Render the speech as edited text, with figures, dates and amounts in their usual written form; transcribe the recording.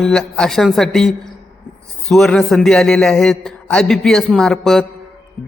अशांसाठी सुवर्ण संधी आलेल्या आहेत. IBPS मार्फत.